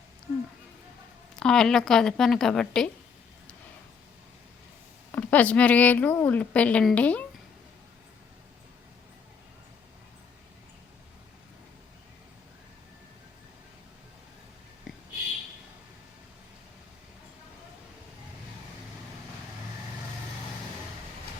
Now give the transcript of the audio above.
ఆయిల్లో కదిపాను కాబట్టి ఇప్పుడు పచ్చిమిరకాయలు, ఉల్లిపాయలు అండి.